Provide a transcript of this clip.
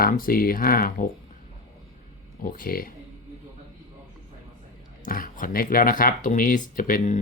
3 4 5 6 โอเค อ่ะ connect แล้วนะครับ ตรงนี้จะเป็น